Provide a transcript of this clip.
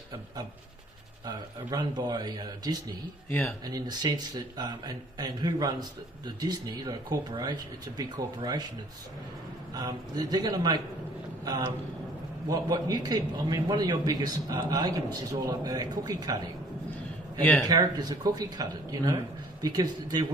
Are run by Disney. Yeah. And in the sense that, and who runs the Disney, the corporation, it's a big corporation. It's they're going to make what you keep. I mean, one of your biggest arguments is all about cookie cutting. And the characters are cookie cutted, you know, because they're